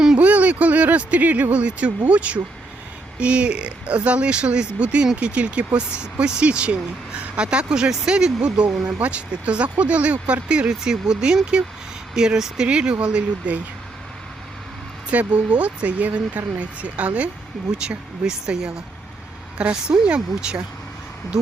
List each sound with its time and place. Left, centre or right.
0.2 s a sound: right
3.2 s speech: centre
15.1 s speech: right
17.7 s speech: centre